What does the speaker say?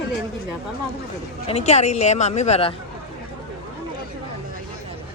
എനിക്കറിയില്ലേ, mummy പറ.